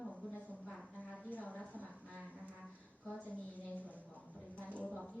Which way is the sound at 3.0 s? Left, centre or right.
Left.